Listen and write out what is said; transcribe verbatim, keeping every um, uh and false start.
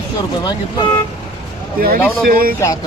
अडीचशे रुपये मागितलं. ते अडीचशे. दोनशे अकरा.